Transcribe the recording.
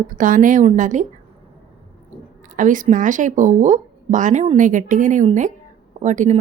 కలుపుతానే ఉండాలి. అవి స్మాష్ అయిపోవు, బాగానే ఉన్నాయి, గట్టిగానే ఉన్నాయి. వాటిని.